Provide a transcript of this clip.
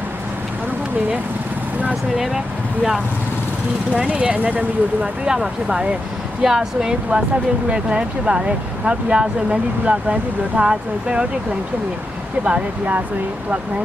နောက်တစ်ခုအနေနဲ့ဒီမှာဆိုရင်လည်းပဲဒီဟာဒီ gland တွေရဲ့ anatomy ကိုဒီမှာတွေ့ရမှာဖြစ်ပါတယ်။ဒီဟာဆိုရင်သူက sublingual gland ဖြစ်ပါတယ်။နောက်ဒီဟာဆိုရင် mandibular gland ဖြစ်ပြီးတော့ဒါဆိုရင် parotid gland ဖြစ်ပါတယ်။ဒီဟာဆိုရင်သူက gland